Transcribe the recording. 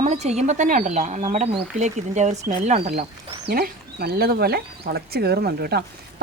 നമ്മൾ ചെയ്യുമ്പോൾ തന്നെ ഉണ്ടല്ലോ നമ്മുടെ മൂക്കിലേക്ക് ഇതിന്റെ ഒരു സ്മെല്ലുണ്ടല്ലോ, ഇങ്ങനെ നല്ലതുപോലെ തുളച്ച് കയറുന്നുണ്ട് കേട്ടോ.